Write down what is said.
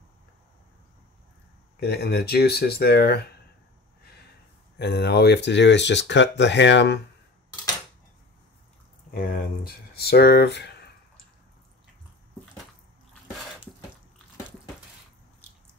Get it in the juices there. And then all we have to do is just cut the ham and serve.